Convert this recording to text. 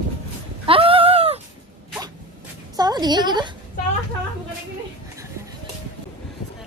Ah! Salah dia kita. Salah, bukan yang ini.